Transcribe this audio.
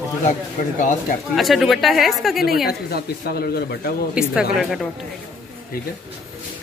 अच्छा, दुपट्टा है इसका कि नहीं है? इसके साथ पिस्ता कलर का दुपट्टा, वो पिस्ता कलर का दुपट्टा, ठीक है।